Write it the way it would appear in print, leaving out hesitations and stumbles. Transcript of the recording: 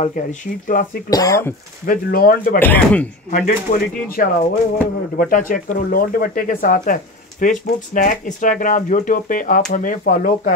का Rashid classic lawn with lawn dupatta, 100 quality इंशाल्लाह। ओए होए होए, दुपट्टा चेक करो, लॉन दुपट्टे के साथ है। फेसबुक, स्नैक, इंस्टाग्राम, यूट्यूब पे आप हमें फॉलो कर।